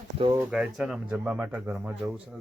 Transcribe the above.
તો ગાય છે ને, અમે જમવા માટે ઘરમાં જવું છે.